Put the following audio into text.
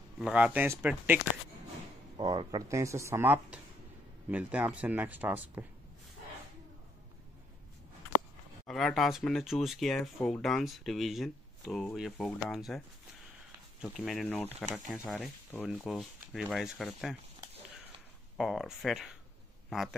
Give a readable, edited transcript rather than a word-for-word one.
लगाते हैं इस पर टिक और करते हैं इसे समाप्त। मिलते हैं आपसे नेक्स्ट टास्क पे। अगला टास्क मैंने चूज़ किया है folk dance revision. तो ये फोक डांस है जो कि मैंने नोट कर रखे हैं सारे, तो इनको रिवाइज करते हैं और फिर नहाते।